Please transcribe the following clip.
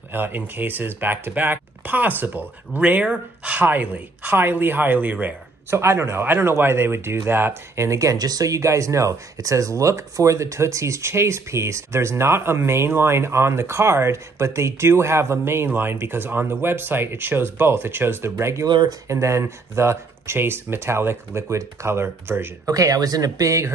in cases back to back. Possible. Rare, highly, highly, highly rare. So I don't know. I don't know why they would do that. And again, just so you guys know, it says look for the Tootsies Chase piece. There's not a main line on the card, but they do have a main line because on the website it shows both. It shows the regular and then the Chase metallic liquid color version. Okay, I was in a big